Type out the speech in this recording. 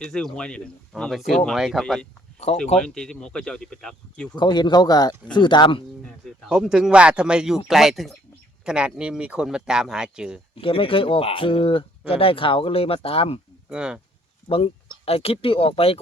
ซื้อหวยนี่แหละ อ๋อไปซื้อหวยเขาก็ เขา ซื้อหวยวันที่16ก็เจ้าสิไปตักอยู่ เขาเห็นเขาก็ซื้อตาม ซื้อตาม ผมถึงว่าทำไมอยู่ไกลถึงขนาดนี้มีคนมาตามหาเจอ แกไม่เคยออกสื่อก็ได้ข่าวก็เลยมาตาม เออ บางไอคลิปที่ออกไป